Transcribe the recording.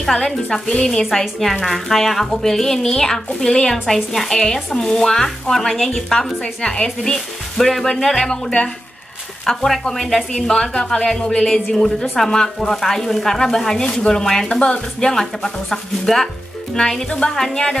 Kalian bisa pilih nih size-nya. Nah, kayak yang aku pilih ini, aku pilih yang size-nya S, semua warnanya hitam, size-nya S. Jadi bener-bener emang udah aku rekomendasiin banget kalau kalian mau beli legging wudhu tuh sama Qurrota Ayun, karena bahannya juga lumayan tebal, terus dia nggak cepat rusak juga. Nah, ini tuh bahannya.